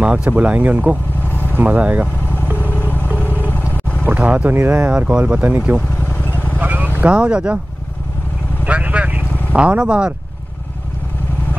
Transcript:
दिमाग से बुलाएंगे उनको, मज़ा आएगा। उठा तो नहीं रहे हैं यार कॉल, पता नहीं क्यों। कहाँ हो चाचा? आओ ना बाहर।